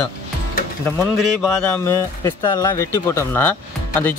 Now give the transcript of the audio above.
இந்த முந்திரி, பாதாம், பிஸ்தாலாம் வெட்டி போட்டோம்னா அந்த